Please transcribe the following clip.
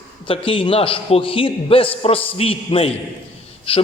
Такий наш похід безпросвітний, що